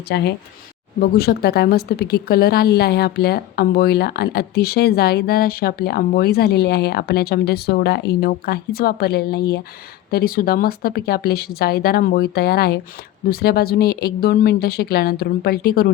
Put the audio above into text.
आहे. बघू शकता काय मस्तपैकी कलर आलेला आहे आपल्या आंबोळीला आणि अतिशय जाळीदार अशी आपली आंबोळी झालेली आहे. आपण याच्यामध्ये सोडा, इनो काहीच वापरलेलं नाही आहे, तरीसुद्धा मस्तपैकी आपली अशी जाळीदार आंबोळी तयार आहे. दुसऱ्या बाजूने 1-2 मिनटं शेकल्यानंतर पलटी करून.